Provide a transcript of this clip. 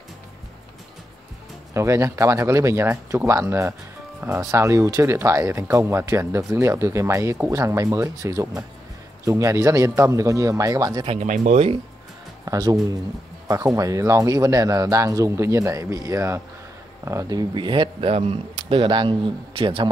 Ok nhé, các bạn theo clip mình nhé. Chúc các bạn sao lưu chiếc điện thoại thành công và chuyển được dữ liệu từ cái máy cũ sang máy mới sử dụng này. Dùng nhà thì rất là yên tâm, thì coi như máy các bạn sẽ thành cái máy mới dùng và không phải lo nghĩ vấn đề là đang dùng tự nhiên lại bị hết, tức là đang chuyển sang.